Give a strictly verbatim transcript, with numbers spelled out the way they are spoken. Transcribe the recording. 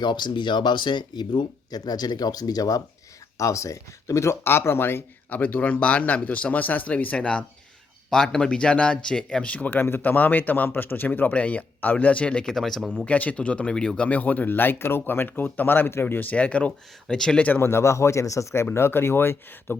Option B જવાબ આવશે. હિબ્રુ જાતિના છે, એટલે કે ઓપ્શન બી જવાબ આવશે. તો મિત્રો, આ પ્રમાણે આપણે ધોરણ બારના મિત્રો સમાજશાસ્ત્ર વિષયના પાઠ નંબર બીજાના જે એમસીક્યુ પ્રકારના મિત્રો તમામે તમામ પ્રશ્નો છે મિત્રો, આપણે અહીંયા આવેલા છે, એટલે કે તમારી સમક્ષ મૂક્યા છે. તો જો તમને વિડીયો ગમે હોય તો લાઇક કરો, કમેન્ટ કરો, તમારા મિત્રો વિડીયો શેર કરો અને છેલ્લે ચેનલમાં નવા હોય, ચેનલ સબસ્ક્રાઈબ ન કરી હોય તો.